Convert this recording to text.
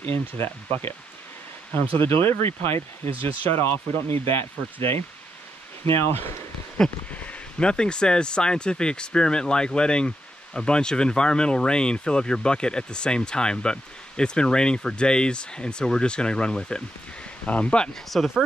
Into that bucket. So the delivery pipe is just shut off. We don't need that for today. Now, nothing says scientific experiment like letting a bunch of environmental rain fill up your bucket at the same time, but it's been raining for days, and so we're just gonna run with it. So the first